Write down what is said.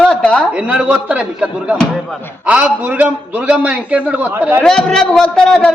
వద్దా? ఎన్నడు కొత్తారే మీకు దుర్గమ్మ? ఆ దుర్గమ్మ ఇంకెన్నడు కొత్తారే? రేపు రేపు కొలుతారా?